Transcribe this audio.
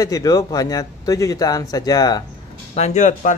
Hidup hanya 7 jutaan saja. Lanjut.